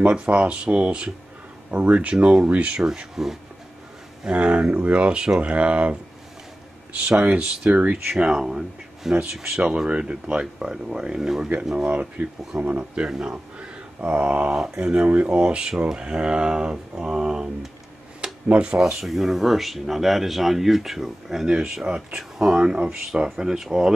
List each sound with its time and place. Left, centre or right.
0.0 s speech: right
2.8 s speech: centre
4.3 s speech: right
8.1 s speech: centre
11.7 s speech: right; by 23.9 s centre